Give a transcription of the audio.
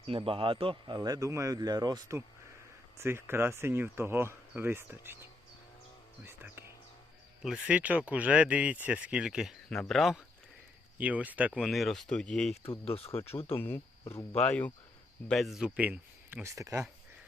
Небагато, але думаю, для росту цих красенів того вистачить. Ось такий. Лисичок уже дивіться, скільки набрав. І ось так вони ростуть. Я їх тут досхочу, тому рубаю без зупину. Ось така.